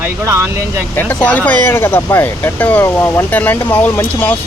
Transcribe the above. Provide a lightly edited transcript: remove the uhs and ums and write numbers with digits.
అవి కూడా online TET qualify అయ్యాడు కదా అబ్బాయి. టెట్ 110 అంటే మామూలు మంచి మార్క్స్.